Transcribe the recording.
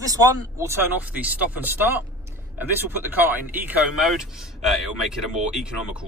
This one will turn off the stop and start, and this will put the car in eco mode. It will make it a more economical